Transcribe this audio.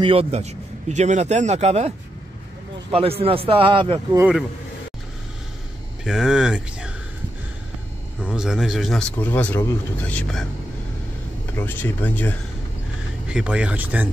Mi oddać. Idziemy na ten, na kawę? Palestyna stawia, kurwa. Pięknie. No, Zenek coś nas kurwa zrobił tutaj, ci powiem. Prościej będzie chyba jechać tędy.